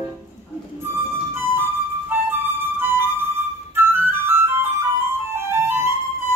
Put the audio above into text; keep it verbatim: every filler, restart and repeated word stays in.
(no speech)